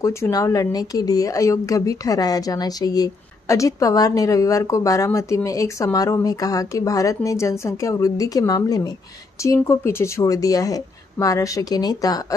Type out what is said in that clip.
को चुनाव लड़ने के लिए अयोग्य भी ठहराया जाना चाहिए। अजित पवार ने रविवार को बारामती में एक समारोह में कहा कि भारत ने जनसंख्या वृद्धि के मामले में चीन को पीछे छोड़ दिया है। महाराष्ट्र के नेता।